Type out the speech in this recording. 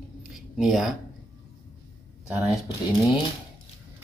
Ini ya, caranya seperti ini.